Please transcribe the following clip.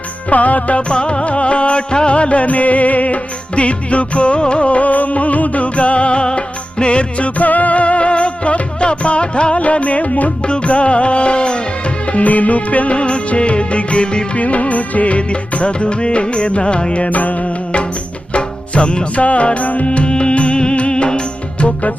పాత పాఠాలనే దిద్దుకో ముందుగా, నేర్చుకో కొత్త పాఠాలనే ముద్దుగా. నిన్ను పెంచేది గెలిపించేది చదువే నాయనా. సంసారం ఒక.